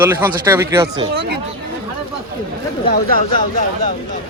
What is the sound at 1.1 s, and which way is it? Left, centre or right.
Speech, right.